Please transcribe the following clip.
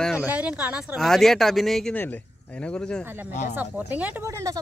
എല്ലാവരും കാണാൻ ശ്രമിക്കണം. ആദ്യമായിട്ട് അഭിനയിക്കുന്നതല്ലേ, അതിനെക്കുറിച്ച്. അല്ല, മറ്റേ സപ്പോർട്ടിംഗ് ആയിട്ട് പോയിട്ടുണ്ട്.